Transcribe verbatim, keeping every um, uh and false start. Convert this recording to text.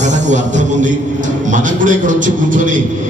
కథకు అర్థం ఉంది. మనం కూడా ఇక్కడ వచ్చి కూర్చొని.